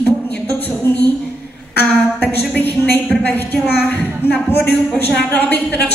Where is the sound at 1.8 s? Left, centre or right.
Left.